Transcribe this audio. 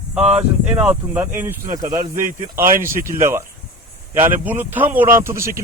Ağacın en altından en üstüne kadar zeytin aynı şekilde var. Yani bunu tam orantılı şekilde.